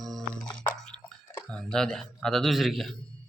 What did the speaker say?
हां, जाऊ द्या, आता दुसरी घ्या.